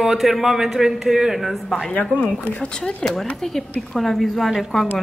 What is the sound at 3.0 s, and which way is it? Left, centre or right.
Speech, centre.